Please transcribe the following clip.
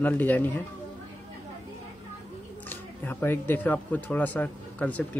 Designing है। यहाँ पर एक देखो आपको थोड़ा सा कंसेप्ट।